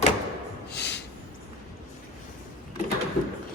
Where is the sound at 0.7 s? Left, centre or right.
Left.